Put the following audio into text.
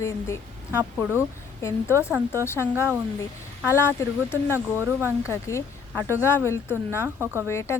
అప్పుడు ఎంతో సంతోషంగా ఉంది. అలా తిరుగుతున్న గోరువంకకి అటుగా వెళ్తున్న ఒక వేట.